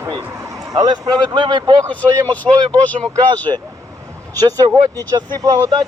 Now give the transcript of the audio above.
Але справедливий Бог у своєму Слові Божому каже, що сьогодні часи благодаті.